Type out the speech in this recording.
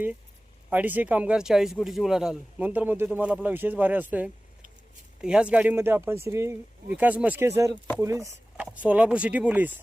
250 कामगार, 40 कोटीची उलाढाल. म्हणून तर म्हणतोय तुम्हाला, आपला विशेष भारी असतोय. तर ह्याच गाडीमध्ये आपण श्री विकास Maske sir, police, Solapur city police.